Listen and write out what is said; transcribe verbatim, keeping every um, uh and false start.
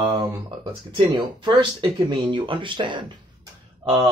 Um, let's continue. First, it can mean you understand. Uh,